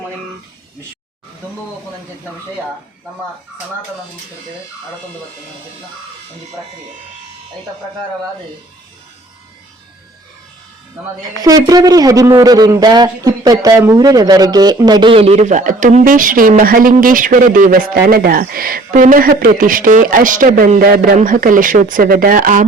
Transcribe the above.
ಮುನಿಂ ವಿಶ್ವ ದುಂಬು ಪುನಂಚಿತ್ನ ವಿಷಯ ನಮ್ಮ ಸನಾತನ ಸಂಸ್ಕೃತಿ ನಡತೊಂದು ಬರ್ತನಂಚಿತ್ನ ಒಂದು ಪ್ರಕ್ರಿಯೆ. ಐತ ಪ್ರಕಾರವಾದ ನಮ್ಮ ದೇವ. ಫೆಬ್ರವರಿ 13ರಿಂದ 23ರವರೆಗೆ ನಡೆಯಲಿರುವ ತುಂಬೆ ಶ್ರೀ ಮಹಾಲಿಂಗೇಶ್ವರ ದೇವಸ್ಥಾನದ ಪುನಃ ಪ್ರತಿಷ್ಠೆ ಅಷ್ಟಬಂಧ ಬ್ರಹ್ಮಕಲಶೋತ್ಸವದ.